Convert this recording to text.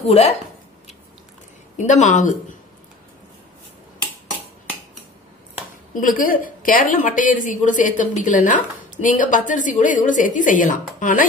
கூட இந்த மாவு உங்களுக்கு கேரள மட்டையரிசி கூட சேர்த்து பிடிக்கலன்னா நீங்க பச்சரிசி கூட இது கூட சேர்த்து செய்யலாம். ஆனா